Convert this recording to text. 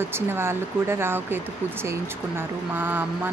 వచ్చిన వాళ్ళు కూడా రాహుకేతు పూజ చేయించుకున్నారు. మా అమ్మ.